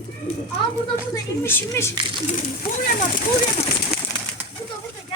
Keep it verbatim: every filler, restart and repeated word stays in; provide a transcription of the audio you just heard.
Aa, burada burada inmiş inmiş. Bul hemen, bul hemen. Burada burada.